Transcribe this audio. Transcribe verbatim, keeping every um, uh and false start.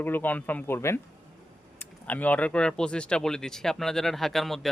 গুলো কনফার্ম করবেন। আমি অর্ডার করার প্রসেসটা বলে দিচ্ছি। আপনারা যারা ঢাকার মধ্যে।